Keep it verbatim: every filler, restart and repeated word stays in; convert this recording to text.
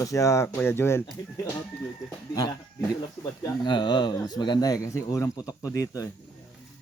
Siya, Kuya Joel. Hindi na, dito lang sa Batya. Oo, mas maganda eh kasi unang putok to dito eh.